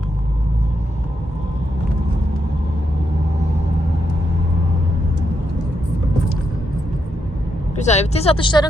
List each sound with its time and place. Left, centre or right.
7.8 s speech: left